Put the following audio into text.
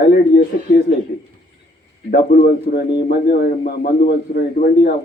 Violate చేస్తే కేసులు అవుతాయి. డబ్బులు వంచురని, మందు వంచురని ఇటువంటి.